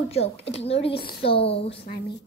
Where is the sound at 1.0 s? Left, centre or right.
Left.